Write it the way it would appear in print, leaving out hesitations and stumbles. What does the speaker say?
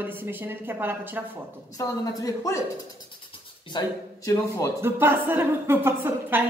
Ali se mexendo, ele quer parar pra tirar foto. Está lá na natureza, olha! E sai tirando foto. Do pássaro, o pássaro tá.